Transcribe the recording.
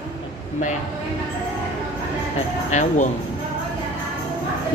Men áo quần.